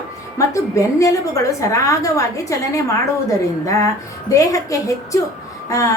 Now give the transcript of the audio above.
ಮತ್ತು ಬೆನ್ನೆಲುಬುಗಳು ಸರಾಗವಾಗಿ ಚಲನೆ ಮಾಡುವುದರಿಂದ ದೇಹಕ್ಕೆ ಹೆಚ್ಚು.